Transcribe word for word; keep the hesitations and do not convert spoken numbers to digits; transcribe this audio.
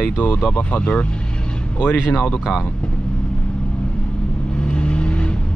Aí do, do abafador original do carro.